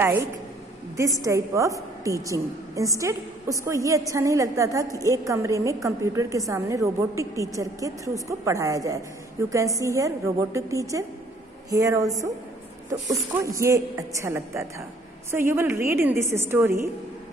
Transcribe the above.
Like this type of teaching. Instead उसको ये अच्छा नहीं लगता था कि एक कमरे में कंप्यूटर के सामने रोबोटिक टीचर के थ्रू उसको पढ़ाया जाए। You can see here robotic teacher here also. तो उसको ये अच्छा लगता था। So you will read in this story.